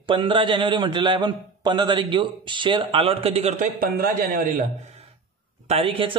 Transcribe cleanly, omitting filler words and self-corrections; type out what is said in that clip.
15 जानेवारी म्हटलेलं आहे, आपण 15 तारीख घेऊ. शेअर अलॉट कधी करतोय? 15 जानेवारीला. तारीखेचं.